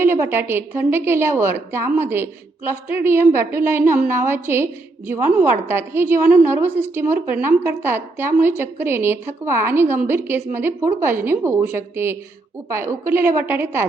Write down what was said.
बटाटे थंड केल्यावर त्यामध्ये क्लॉस्ट्रिडियम बॉट्युलायनम नावाचे जीवाणू वाढतात. हे जीवाणू नर्व्ह सिस्टीमवर परिणाम करतात. त्यामुळे चक्कर येणे, थकवा आणि गंभीर केसमध्ये फूड पॉयझनिंग होऊ शकते. उपाय: उकडलेले बटाटे.